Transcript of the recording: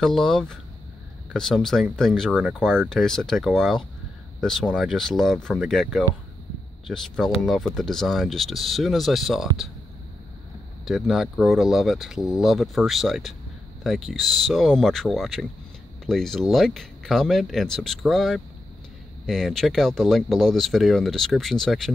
To love, because some things are an acquired taste that take a while. This one I just loved from the get-go. Just fell in love with the design just as soon as I saw it. Did not grow to love it. Love at first sight. Thank you so much for watching. Please like, comment, and subscribe. And check out the link below this video in the description section.